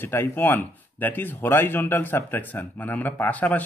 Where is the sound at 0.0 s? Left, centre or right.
Left.